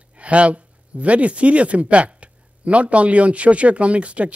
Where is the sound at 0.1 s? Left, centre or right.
Right.